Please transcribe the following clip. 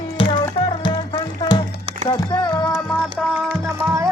अवतरले संत सत्यवा माता. माया.